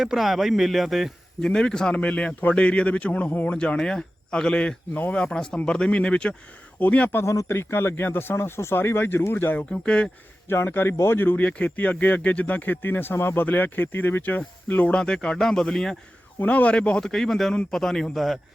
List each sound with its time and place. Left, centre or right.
0.0 s speech: centre
1.4 s speech: centre
3.6 s speech: centre
7.3 s speech: left
9.6 s speech: centre
10.5 s speech: left
14.9 s speech: centre
16.4 s speech: left
17.0 s speech: centre